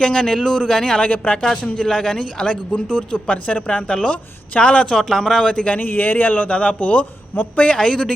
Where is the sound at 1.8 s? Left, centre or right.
Centre.